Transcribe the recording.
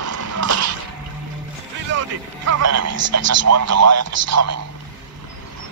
Reloading. Cover. Enemy's XS-1 Goliath is coming.